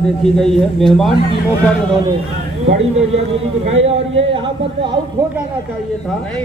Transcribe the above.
देखी गई है। मेहमान टीमों पर उन्होंने बड़ी दरियादिली दिखाई और ये यहाँ पर तो आउट हो जाना चाहिए था।